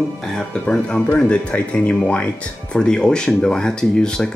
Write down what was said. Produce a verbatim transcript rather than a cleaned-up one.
I have the burnt umber and the titanium white. For the ocean though, I had to use like